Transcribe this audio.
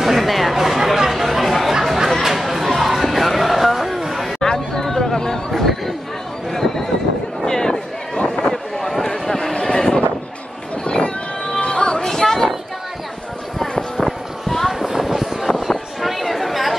Look at that. 안쪽으로 들어가면 이게 보고 막 그러잖아요. 그래서.